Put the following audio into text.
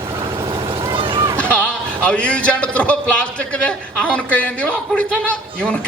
ಅವು use and throw ಪ್ಲಾಸ್ಟಿಕ್ದೆ. ಅವನ ಕೈಯಿಂದ ಇವ ಕುಡಿತಾನ, ಇವನ.